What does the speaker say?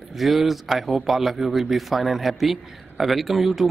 Viewers, I hope all of you will be fine and happy. I welcome you to